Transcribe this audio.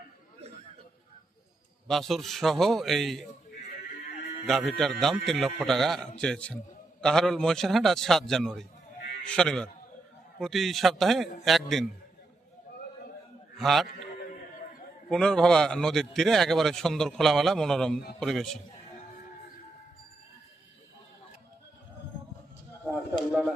বাছুর সহ এই গাভীটার দাম 3 লক্ষ টাকা চেয়েছেন। কাহারোল মহিষের হাট আজ 7 জানুয়ারি শনিবার, প্রতি সপ্তাহে একদিন হাট, পুনর্ভবা নদীর তীরে, একেবারে সুন্দর খোলামেলা মনোরম পরিবেশে।